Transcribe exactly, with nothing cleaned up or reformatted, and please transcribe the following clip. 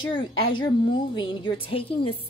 You're, as you're moving, you're taking this